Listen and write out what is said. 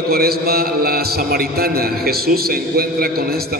Cuaresma, la samaritana. Jesús se encuentra con esta